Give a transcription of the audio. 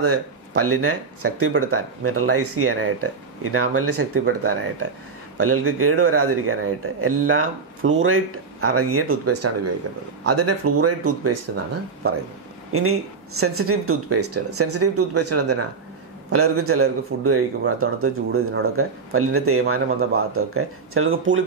അത് പല്ലിനെ ശക്തിപ്പെടുത്താൻ, മിനറലൈസ് ചെയ്യാനായിട്ട്, ഇനാമലിനെ ശക്തിപ്പെടുത്താനായിട്ട്, പല്ലുകൾക്ക് കേടുവരാതിരിക്കാനായിട്ട് എല്ലാം ഫ്ലൂറൈഡ് അടങ്ങിയ ടൂത്ത് പേസ്റ്റാണ് ഉപയോഗിക്കുന്നത്. അതിനെ fluoride tooth paste എന്നാണ് പറയുന്നത്. ഇനി സെൻസിറ്റീവ് ടൂത്ത് പേസ്റ്റുകൾ. സെൻസിറ്റീവ് ടൂത്ത് പേസ്റ്റുകൾ എന്തിനാ? പലർക്കും ചിലർക്ക് ഫുഡ് കഴിക്കുമ്പോൾ തണുത്ത ചൂട് ഇതിനോടൊക്കെ പല്ലിൻ്റെ തേയ്മാനം വന്ന ഭാഗത്തൊക്കെ ചിലർക്ക് പുളി.